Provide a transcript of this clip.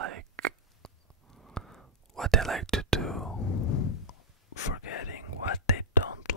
Like, what they like to do, forgetting what they don't.